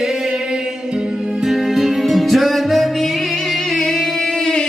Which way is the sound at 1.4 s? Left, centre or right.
Centre.